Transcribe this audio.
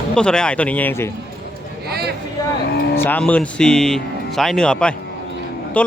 ตัวเท่าไหร่อ้ายตัวนี้ยังสิ34,000สายเนื้อไป ตัว